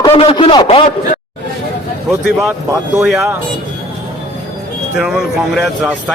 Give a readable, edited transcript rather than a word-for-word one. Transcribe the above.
কংগ্রেস জিন্দাবাদ। প্রতিবাদ বাধ্য হইয়া তৃণমূল কংগ্রেস রাস্তায়।